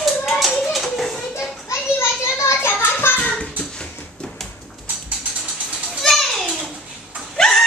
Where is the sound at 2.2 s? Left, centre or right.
Left.